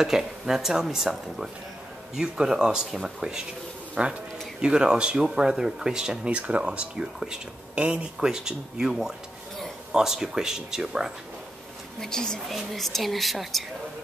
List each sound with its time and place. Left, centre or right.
0.0 s speech: centre
12.0 s a woman's voice: centre